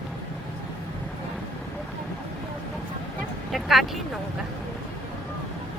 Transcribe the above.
এটা কাঠের নৌকা।